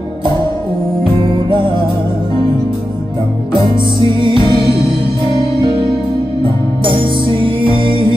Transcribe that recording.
Tuunan ng pansin, ng pansin.